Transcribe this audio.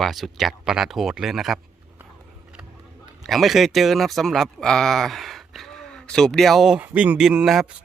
ว่าสุดจัดประหลัดโหดเลยนะครับ ยังไม่เคยเจอนะครับสำหรับ สูบเดียววิ่งดินนะครับ